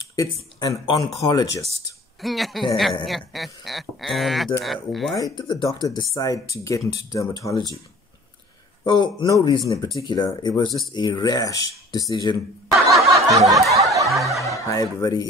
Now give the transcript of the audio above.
It's an oncologist. And why did the doctor decide to get into dermatology? Oh, no reason in particular. It was just a rash decision. Hi everybody.